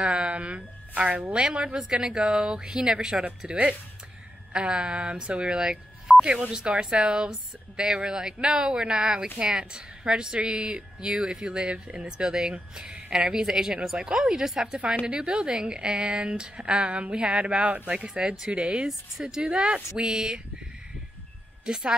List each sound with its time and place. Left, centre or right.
0.0 s a woman's voice: right
15.0 s speech: right
18.9 s speech: centre
19.4 s speech: right
21.6 s speech: right